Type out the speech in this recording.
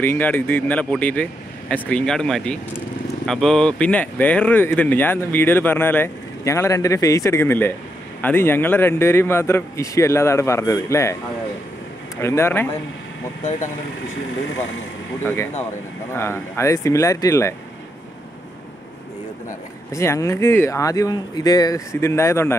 Screen guard ഇത് ഇന്നലെ പൊട്ടിയിട്ട് ഞാൻ സ്ക്രീൻ ഗാർഡ് മാറ്റി. അപ്പോൾ പിന്നെ വേറൊരു ഇതുണ്ട്, ഞാൻ വീഡിയോയിൽ പറഞ്ഞ പോലെ ഞങ്ങളെ രണ്ടുപേരും ഫേസ് എടുക്കുന്നില്ലേ, അത് ഞങ്ങളെ രണ്ടുപേരെയും മാത്രം ഇഷ്യൂ അല്ലാതാണ് പറഞ്ഞത് അല്ലേ? എന്താ പറഞ്ഞേ? മൊത്തമായിട്ട് അങ്ങനെ ഒരു ഇഷ്യൂ ഉണ്ടെന്ന് പറഞ്ഞു. റിപ്പോർട്ട് ചെയ്തിട്ടുണ്ടെന്നാ പറയുന്നത്. എന്താണെന്ന് അറിയില്ല. അതായത് സിമിലാരിറ്റി ഉള്ളേ. ദൈവത്തിനറിയാം. പക്ഷെ ഞങ്ങൾക്ക് ആദ്യം ഇതുണ്ടായതുകൊണ്ടാണ്.